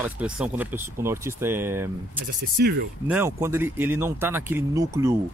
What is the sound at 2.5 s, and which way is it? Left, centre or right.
Speech, right.